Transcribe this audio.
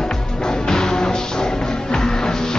(no speech)